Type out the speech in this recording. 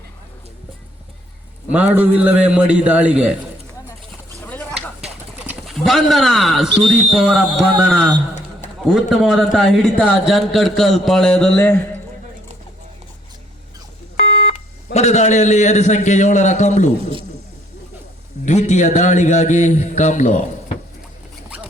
ಮಾಡುವಿಲ್ಲವೇ ಮಡಿ ದಾಳಿಗೆ. ಬಂಧನ, ಸುದೀಪ್ ಅವರ ಬಂಧನ. ಉತ್ತಮವಾದಂತಹ ಹಿಡಿತ ಜನ್ಕಡ್ಕಲ್ ಪಾಳ್ಯದಲ್ಲಿ. ಮತ್ತೆ ದಾಳಿಯಲ್ಲಿ ಎದೆ ಸಂಖ್ಯೆ 7ರ ಕಮ್ಲು. ದ್ವಿತೀಯ ದಾಳಿಗಾಗಿ ಕಮ್ಲು.